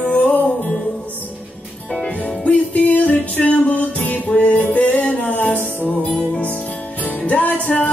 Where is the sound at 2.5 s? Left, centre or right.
Left.